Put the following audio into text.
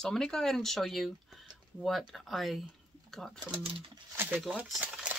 So I'm going to go ahead and show you what I got from Big Lots.